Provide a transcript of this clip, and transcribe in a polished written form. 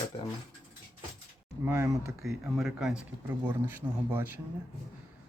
Тема. Маємо такий американський прибор ночного бачення.